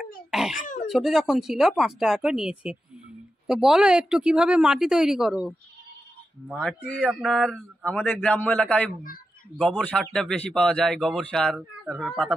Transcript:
ছোট যখন ছিল 5 টাকা করে নিয়েছে। তো বলো একটু কিভাবে মাটি তৈরি করো? মাটি আপনার আমাদের গ্রাম্য এলাকায় গোবর সারটা বেশি পাওয়া যায়, গোবর সার, তারপরে পাতা।